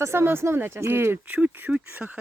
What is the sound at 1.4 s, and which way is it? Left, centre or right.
Speech, right.